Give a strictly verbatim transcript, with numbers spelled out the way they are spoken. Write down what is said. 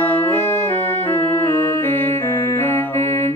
भोग लगाऊं।